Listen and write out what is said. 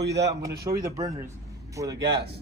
You that I'm going to show you the burners for the gas.